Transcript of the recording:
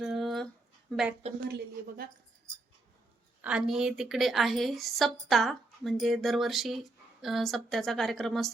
Bag पण भरलेली आहे बघा. आणि तिकडे आहे सप्ताह, म्हणजे दरवर्षी सप्त्याचा कार्यक्रम असतो.